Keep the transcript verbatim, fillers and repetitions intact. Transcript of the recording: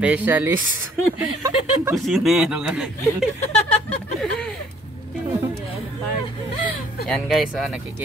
Specialist. Kusinero ka na. Yan guys, oh, nakikita.